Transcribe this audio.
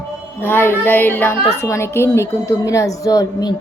লা ইলাহা ইল্লা আনতা সুবহানাকা ইন্নী কুনতু মিনাজ জালিমিন।